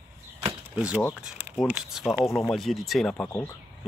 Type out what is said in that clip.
besorgt. Und zwar auch nochmal hier die 10er-Packung.